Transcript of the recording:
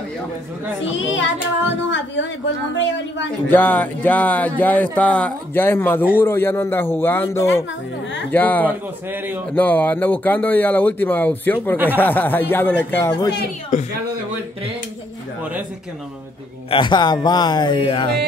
Sí, ha trabajado en los aviones, buen hombre lleva el Iván. Ya está, ya es maduro, ya no anda jugando. Ya algo serio. No, anda buscando ya la última opción porque ya no le queda mucho. Ya lo dejó el tren. Por eso es que no me metí con. Ah, vaya.